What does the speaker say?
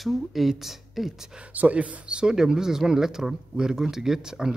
288. So if sodium loses one electron, we are going to get, and